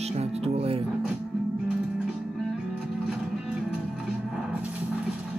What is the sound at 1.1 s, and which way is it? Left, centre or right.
Music, centre.